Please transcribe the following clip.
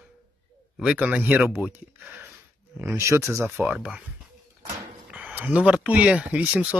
Виконаній роботі. Що це за фарба? Ну, вартує 800.